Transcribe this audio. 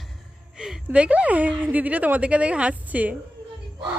দেখলে দিদিটা তোমাদেরকে দেখে হাসছে।